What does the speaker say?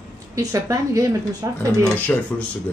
بيشبعني جامد، مش عارفه ليه. أنا من عشاق الفول السوداني.